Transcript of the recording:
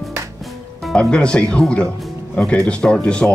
I'm going to say Huda, okay, to start this off.